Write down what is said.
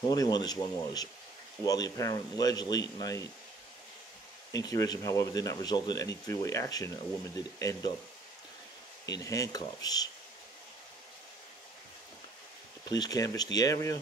Horny one this one was. While the apparent alleged late night inquirism, however, did not result in any three-way action, a woman did end up in handcuffs. The police canvassed the area,